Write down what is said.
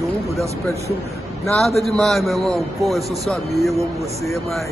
Chumbo, Delson Pé de Chumbo. Nada demais, meu irmão. Pô, eu sou seu amigo, amo você, mas.